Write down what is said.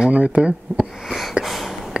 One right there.